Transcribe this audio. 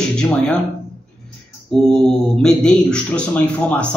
De manhã, o Medeiros trouxe uma informação.